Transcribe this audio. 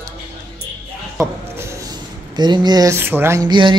خب بریم یه سرنگ بیاریم.